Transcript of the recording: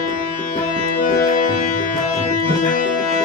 (no speech)